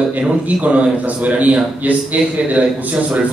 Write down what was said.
En un ícono de nuestra soberanía y es eje de la discusión sobre el